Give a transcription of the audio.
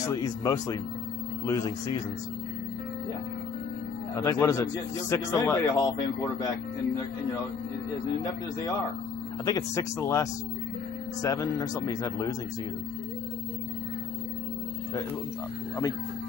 He's mostly losing seasons. Yeah. I think, what is it, six Give anybody a Hall of Fame quarterback, and you know, as inept as they are. I think it's 6 of the last 7 or something. He's had losing seasons. I mean,